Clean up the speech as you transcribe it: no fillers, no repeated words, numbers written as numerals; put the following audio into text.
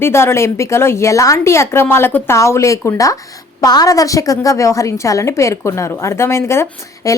లబ్ధిదారుల ఎంపికలో ఎలాంటి అక్రమాలకు తావు లేకుండా పారదర్శకంగా వ్యవహరించాలని పేర్కొన్నారు. అర్థమైంది కదా?